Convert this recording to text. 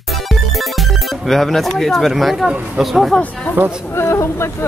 We hebben net gegeten bij de Mac. Dat is wel lekker. Wat?